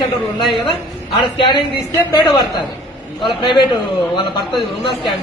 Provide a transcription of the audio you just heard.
సెంటర్లు ఉన్నాయి కదా, ఆడ స్కానింగ్ తీస్తే బయట పడుతుంది. వాళ్ళ ప్రైవేటు వాళ్ళ భర్త ఉన్న స్కాన్.